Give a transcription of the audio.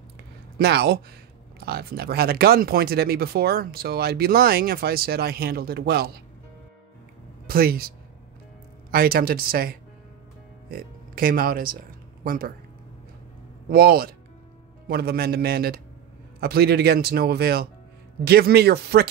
Now, I've never had a gun pointed at me before, so I'd be lying if I said I handled it well. Please, I attempted to say. It came out as a whimper. Wallet, one of the men demanded. I pleaded again to no avail. Give me your frickin'